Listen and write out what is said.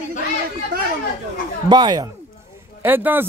Vaya. Entonces.